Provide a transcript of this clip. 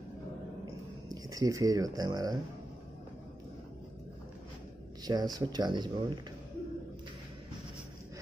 ये three phase होता है हमारा 440 वोल्ट।